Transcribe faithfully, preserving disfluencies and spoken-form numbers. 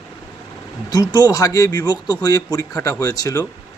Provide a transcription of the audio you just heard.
দুটো ভাগে বিভক্ত হয়ে পরীক্ষাটা হয়েছিল।